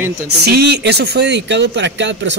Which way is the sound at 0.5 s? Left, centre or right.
Right.